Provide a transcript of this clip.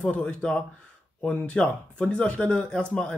Antworte euch da. Und ja, von dieser Stelle erstmal ein